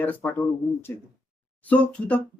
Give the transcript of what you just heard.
TRS party వాళ్ళు ఊహించింది. So చూద్దాం.